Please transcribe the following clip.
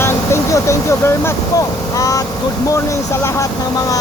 Thank you very much po. At good morning sa lahat ng mga